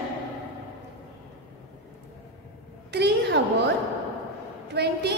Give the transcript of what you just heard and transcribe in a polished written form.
3 hour 20.